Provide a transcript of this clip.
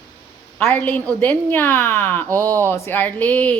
Arlene Odenya. Oh, si Arlene.